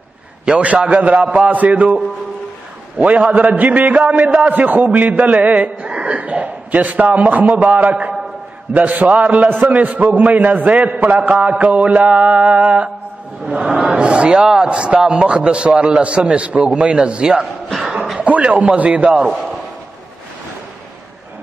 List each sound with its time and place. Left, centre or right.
0.6 s a man's voice: right
3.0 s a man's voice: right
17.7 s a sound: centre
18.2 s a man's voice: right